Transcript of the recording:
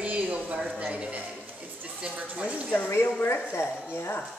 Real birthday today. It's December 25th. This is a real birthday, yeah.